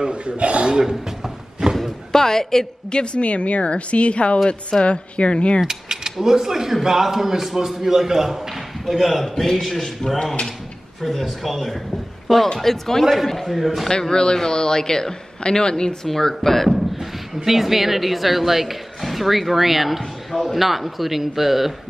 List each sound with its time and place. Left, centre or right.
0.0 s a man's voice: right
1.8 s music: centre
2.9 s speech: left
3.2 s speech: left
5.7 s mechanisms: centre
6.2 s a man's voice: centre
13.8 s a man's voice: left
16.4 s speech: centre